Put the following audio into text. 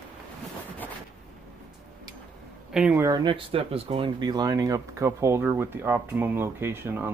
Anyway, our next step is going to be lining up the cup holder with the optimum location on